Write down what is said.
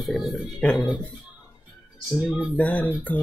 So you better come.